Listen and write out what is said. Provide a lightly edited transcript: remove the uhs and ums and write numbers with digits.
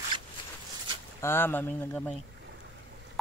Ah, maming nagamay.